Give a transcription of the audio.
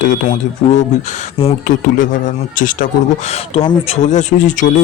থেকে তোমাদের পুরো মুহূর্ত তুলে ধরানোর চেষ্টা করব। তো আমি সোজাসুজি চলে